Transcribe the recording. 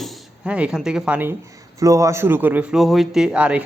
হ্যাঁ, এখান থেকে পানি ফ্লো হওয়া শুরু করবে। ফ্লো হইতে আর।